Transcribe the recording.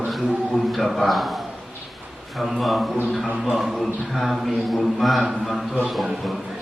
คือบุญกับบาป คำว่าบุญ คำว่าบุญ ถ้ามีบุญมากมันก็ส่งผล